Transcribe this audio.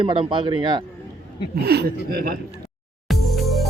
Madam பார்க்குறீங்க?